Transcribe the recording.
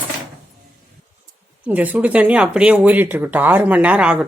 இந்த சுடு தண்ணி அப்படியே ஊறிட்டு இருக்கட்டும். 6 மணி நேரம் ஆகட்டும்.